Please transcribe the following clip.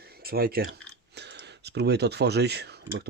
Słuchajcie, spróbuję to otworzyć, bo